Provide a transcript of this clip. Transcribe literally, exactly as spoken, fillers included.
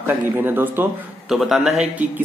आपका गिवन है दोस्तों। तो बताना है कि।